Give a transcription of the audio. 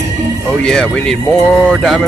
Oh yeah, we need more diamond.